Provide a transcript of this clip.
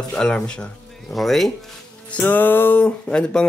Alarm siya. Okay? So, ano pa?